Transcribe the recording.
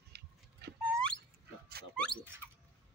Capek dia.